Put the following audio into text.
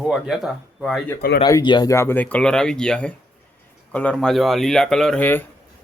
હોવા ગયા હતા તો આ જે કલર આવી ગયા છે. જો આ બધા કલર આવી ગયા છે. કલરમાં જો આ લીલા કલર છે.